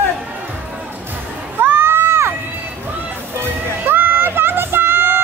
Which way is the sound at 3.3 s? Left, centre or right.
Right.